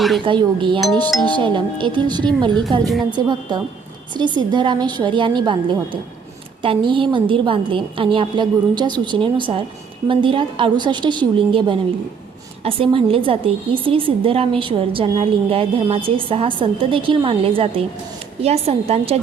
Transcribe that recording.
एका योगी आणि श्रीशैलम येथील श्री मल्लिकार्जुनांचे भक्त श्री सिद्धरामेश्वर यांनी बांधले होते. त्यांनी हे मंदिर बांधले आणि आपल्या गुरूंच्या सूचनेनुसार मंदिरात 68 शिवलिंगे बनविली. असे म्हणले जाते की श्री सिद्धरामेश्वर, ज्यांना लिंगायत धर्माचे 6 संत देखील मानले जाते, या संतांच्या.